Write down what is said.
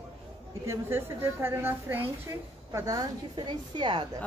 E temos esse detalhe na frente para dar uma diferenciada.